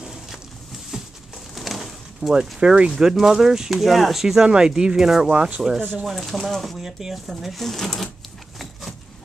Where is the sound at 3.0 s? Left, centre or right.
Centre.